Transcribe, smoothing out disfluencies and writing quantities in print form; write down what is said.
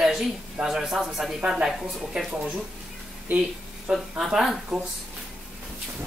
Dans un sens, mais ça dépend de la course auquel on joue. Et en parlant de course,